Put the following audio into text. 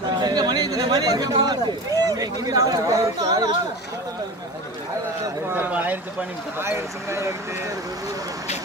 ஆயிடுச்சுப்பா.